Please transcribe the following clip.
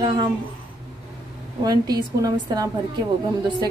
हम 1 टीस्पून हम इस तरह भर के वो भी हम दूसरे।